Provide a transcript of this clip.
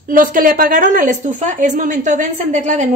Los que le apagaron a la estufa, es momento de encenderla de nuevo.